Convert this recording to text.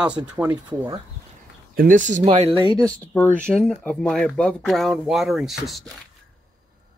2024, and this is my latest version of my above ground watering system.